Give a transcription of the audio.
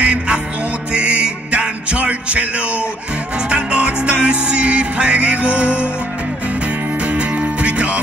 Même affronté Dan Churchillo. Stalbot, c'est un super-héros. Plus tard.